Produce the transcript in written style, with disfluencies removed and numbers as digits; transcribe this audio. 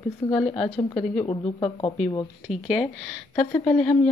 आज हम करेंगे उर्दू का कॉपी वर्क, ठीक है। सबसे पहले हम।